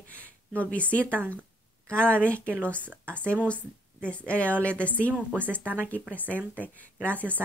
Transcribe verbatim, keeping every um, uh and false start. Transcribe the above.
Nos visitan cada vez que los hacemos, eh, les decimos, pues están aquí presentes. Gracias.